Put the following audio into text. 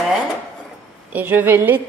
Et je vais